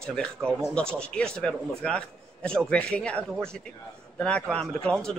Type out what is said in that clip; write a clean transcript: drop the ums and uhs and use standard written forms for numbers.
Zijn weggekomen omdat ze als eerste werden ondervraagd en ze ook weggingen uit de hoorzitting. Daarna kwamen de klanten, de